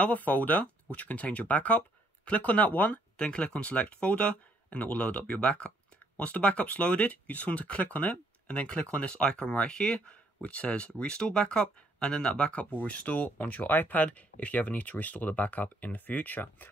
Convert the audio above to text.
Another folder which contains your backup, click on that one, then click on select folder, and it will load up your backup. Once the backup's loaded, you just want to click on it and then click on this icon right here, which says restore backup, and then that backup will restore onto your iPad if you ever need to restore the backup in the future.